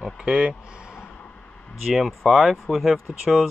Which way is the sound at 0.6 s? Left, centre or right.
Centre.